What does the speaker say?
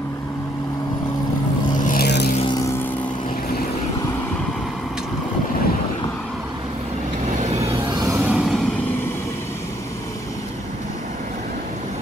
(no speech)